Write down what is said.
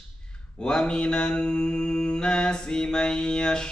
Wa minan nasi man.